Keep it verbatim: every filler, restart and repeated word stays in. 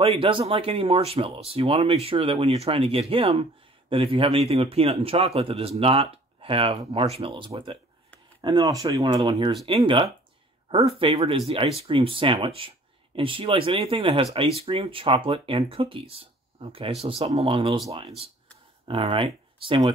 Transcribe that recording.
But he doesn't like any marshmallows. So you want to make sure that when you're trying to get him, that if you have anything with peanut and chocolate, that does not have marshmallows with it. And then I'll show you one other one here is Inga. Her favorite is the ice cream sandwich, and she likes anything that has ice cream, chocolate, and cookies. Okay, so something along those lines. All right. Same with